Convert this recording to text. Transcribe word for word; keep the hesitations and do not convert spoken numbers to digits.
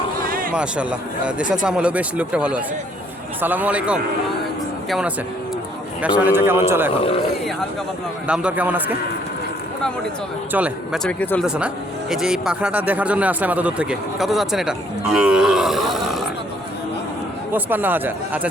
মাশাল্লাহ, দেশাল চাম হলেও বেশ লুকটা ভালো আছে। সালামু আলাইকুম, কেমন আছেন? ব্যবসা বাণিজ্য কেমন চলে এখন? হালকা পাতলা। দাম দর কেমন আজকে? মোটামুটি চলে। চলে, বেচা বিক্রি চলতেছে না? এই যে এই পাখড়াটা দেখার জন্য আসলাম এত দূর থেকে, কত যাচ্ছেন এটা? পঁচপান্ন হাজার। আচ্ছা।